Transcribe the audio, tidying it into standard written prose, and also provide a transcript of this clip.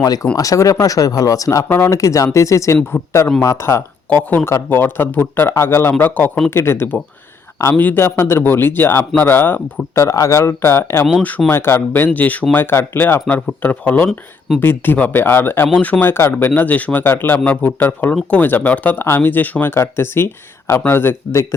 আলাইকুম। আশা করি আপনারা সবাই ভালো আছেন। আপনারা অনেকেই জানতে চেয়েছেন ভুট্টার মাথা কখন কাটবো, অর্থাৎ ভুট্টার আগাল আমরা কখন কেটে দেব। আমি যদি আপনাদের বলি যে আপনারা ভুট্টার আগালটা এমন সময় কাটবেন যে সময় কাটলে আপনার ভুট্টার ফলন বৃদ্ধি পাবে, আর এমন সময় কাটবেন না যে সময় কাটলে আপনার ভুট্টার ফলন কমে যাবে। অর্থাৎ আমি যে সময় কাটতেছি আপনারা দেখতে।